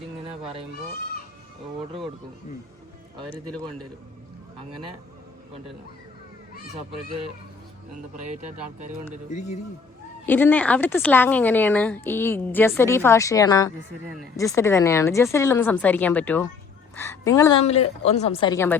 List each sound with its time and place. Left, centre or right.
3.2 s a woman's voice: centre
10.2 s a woman's voice: centre